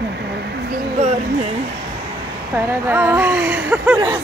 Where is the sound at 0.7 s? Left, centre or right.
Right.